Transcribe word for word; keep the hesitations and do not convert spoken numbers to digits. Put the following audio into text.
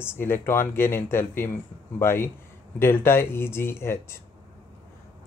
Electron gain enthalpy by delta E G H.